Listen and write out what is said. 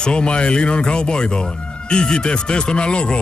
Σώμα Ελλήνων Καουμπόιδων. Οι γητευτές των αλόγων.